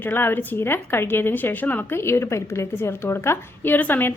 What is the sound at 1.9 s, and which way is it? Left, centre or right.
A woman's voice, left.